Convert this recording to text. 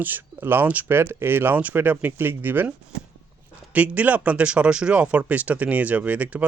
Launch pad, এই launch প্যাডে আপনি ক্লিক দিবেন। ক্লিক দিলে আপনাদের সরাসরি অফার পেজটাতে নিয়ে যাবে। দেখতে।